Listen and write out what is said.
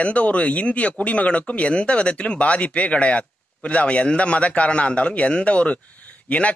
எந்த ஒரு இந்திய குடிமகனுக்கும் எந்த விதத்திலும் பாதிப்பே கிடையாது. புரியுதா? அவன் எந்த மதக்காரனா இருந்தாலும் எந்த ஒரு இன